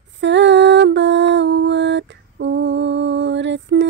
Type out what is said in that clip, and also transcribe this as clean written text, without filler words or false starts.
Sa bawat oras na.